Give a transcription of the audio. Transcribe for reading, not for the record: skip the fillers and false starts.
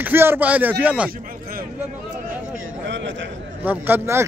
فيها 4000 يلا. ما بقى.